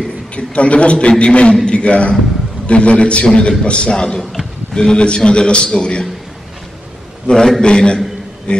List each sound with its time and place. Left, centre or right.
0.4 s a man's voice: left
7.2 s a man's voice: centre